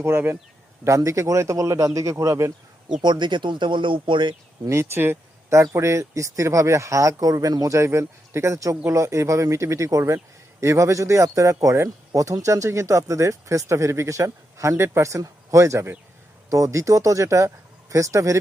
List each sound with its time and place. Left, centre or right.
0.0 s speech: right
0.9 s speech: right
3.0 s speech: right
4.7 s speech: right